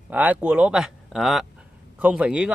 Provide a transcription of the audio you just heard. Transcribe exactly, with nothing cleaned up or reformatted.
Đấy, cua lốp này. Đó. Không phải nghĩ ngợi.